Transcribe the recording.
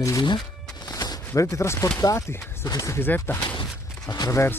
Verrete trasportati su questa chiesetta attraverso.